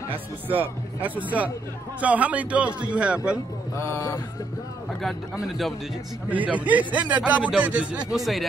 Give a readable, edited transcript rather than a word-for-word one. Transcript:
That's what's up. That's what's up. So how many dogs do you have, brother? I'm in the double digits. I'm in the double digits. He's in the double digits. We'll say that.